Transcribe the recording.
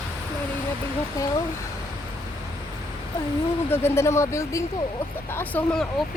Marina Bay Hotel. Ayun, gaganda ng mga building ko. Tataas oh, mga office.